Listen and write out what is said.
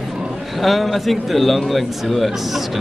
I think the long length silhouettes.